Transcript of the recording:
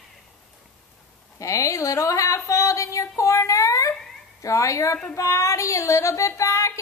Okay, little half fold in your corner. Draw your upper body a little bit back.